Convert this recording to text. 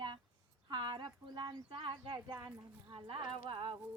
हार फुलांचा गजाननाला वाहू.